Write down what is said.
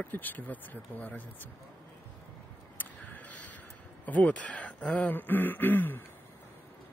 Практически 20 лет была разница. Вот.